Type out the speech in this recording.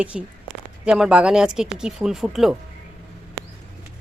দেখি যে আমার বাগানে আজকে কী কী ফুল ফুটলো।